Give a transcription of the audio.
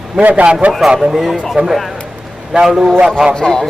เมื่อการทดสอบตรงนี้สำเร็จ แล้วรู้ว่าทองนี้คือ